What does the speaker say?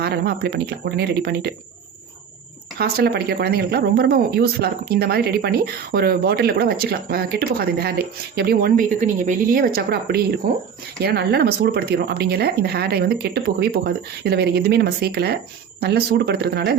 தாராளமாக அப்ளை பண்ணிக்கலாம். உடனே ரெடி பண்ணிவிட்டு ஹாஸ்டலில் படிக்கிற குழந்தைங்களுக்குலாம் ரொம்ப ரொம்ப யூஸ்ஃபுல்லாக இருக்கும். இந்த மாதிரி ரெடி பண்ணி ஒரு பாட்டிலில் கூட வச்சுக்கலாம். கெட்டு போகாது இந்த ஹேர் டை. எப்படியும் 1 வீக்குக்கு நீங்கள் வெளியிலேயே வச்சா கூட அப்படியே இருக்கும். ஏன்னா நல்லா நம்ம சூடுபடுத்திடுறோம் அப்படிங்கிற இந்த ஹேர் டை வந்து கெட்டு போகவே போகாது. இதில் வேறு எதுவுமே நம்ம சேர்க்கல. நல்லா சூடுபடுத்துறதுனால.